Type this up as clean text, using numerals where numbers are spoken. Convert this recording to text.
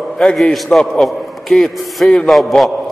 Egész nap, a két fél napba.